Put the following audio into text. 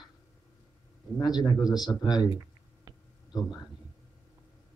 Immagina cosa saprai domani.